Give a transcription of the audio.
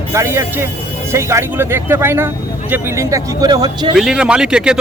গাড়ি যাচ্ছে, সেই গাড়িগুলো দেখতে পাই না যে বিল্ডিংটা কি করে হচ্ছে। বিল্ডিংয়ের মালিক কে? কে?